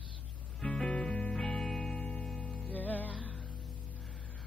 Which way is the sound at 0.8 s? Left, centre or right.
Centre.